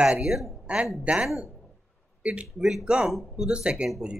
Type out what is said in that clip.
Barrier and then it will come to the second position.